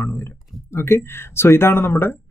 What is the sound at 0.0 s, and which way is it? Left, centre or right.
A man's voice, left.